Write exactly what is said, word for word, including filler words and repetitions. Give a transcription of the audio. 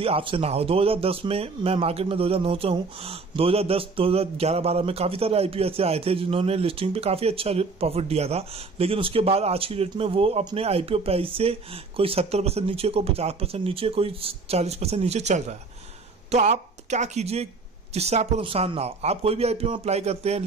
आपसे ना हो। दो हज़ार दस में मैं मार्केट में दो हज़ार नौ से हूँ, दो हज़ार दस, दो हज़ार ग्यारह, बारह में काफ़ी सारे I P O ऐसे आए थे जिन्होंने लिस्टिंग पे काफ़ी अच्छा प्रॉफिट दिया था, लेकिन उसके बाद आज की डेट में वो अपने I P O price से कोई सत्तर परसेंट नीचे, कोई पचास परसेंट नीचे, कोई चालीस परसेंट नीचे चल रहा है। तो आप क्या कीजिए जिससे आपको नुकसान ना हो। आप कोई भी I P O में अप्लाई करते हैं।